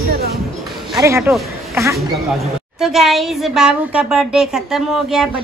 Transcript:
अरे हटो, कहाँ? तो गाइस बाबू का बर्थडे खत्म हो गया।